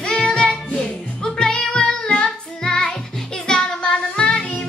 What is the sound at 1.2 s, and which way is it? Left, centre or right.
Child singing, centre.